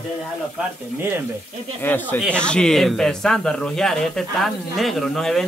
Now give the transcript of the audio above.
Dejarlo aparte, miren, ve. Ese chile. Empezando a rojear, este está negro, no se ve.